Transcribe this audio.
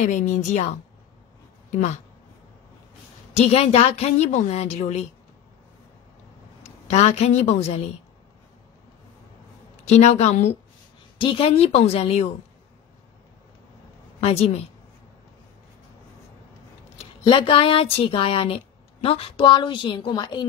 ပဲမြင်ကြည့်အောင်။ဒီမှာဒီခန်းဒါခန်းကြီးပုံစံကဒီလိုလေးဒါခန်းကြီးပုံစံလေးဒီနောက်ကမှုဒီခန်းကြီးပုံစံလေးကိုမကြည့်မယ်လက်ကားရခြေကားရနဲ့နော်သွားလို့ရှိရင်ကိုမအိမ်။